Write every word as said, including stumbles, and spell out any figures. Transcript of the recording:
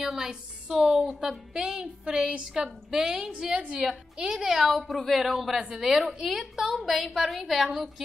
Mais solta, bem fresca, bem dia a dia. Ideal para o verão brasileiro e também para o inverno, que